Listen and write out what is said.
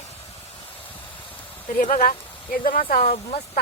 तर हे बघा, एकदम असा मस्त.